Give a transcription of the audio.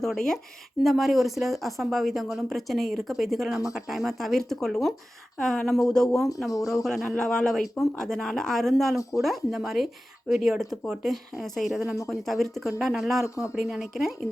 அதோடைய இந்த மாதிரி ஒரு சில அசம்பாவிதங்களும் பிரச்சனை இருக்குது. அப்போ இதுகளை நம்ம கட்டாயமாக தவிர்த்து கொள்வோம். நம்ம உதவுவோம், நம்ம உறவுகளை நல்லா வாழ வைப்போம். அதனால் இருந்தாலும் கூட இந்த மாதிரி வீடியோ எடுத்து போட்டு செய்கிறத நம்ம கொஞ்சம் தவிர்த்து கொண்டால் நல்லாயிருக்கும் அப்படின்னு நினைக்கிறேன்.